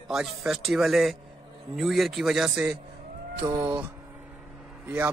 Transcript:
आज फेस्टिवल है new year की वजह से, तो ये आप।